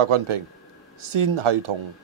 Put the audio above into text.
習近平先係同。